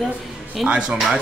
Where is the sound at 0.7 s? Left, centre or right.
Right.